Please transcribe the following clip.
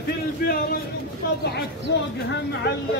البيرق بطبعك فوقها معلق.